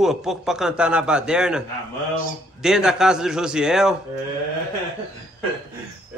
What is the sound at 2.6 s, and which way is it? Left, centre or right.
A man's voice, centre.